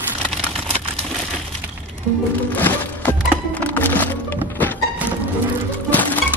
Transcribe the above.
(no speech)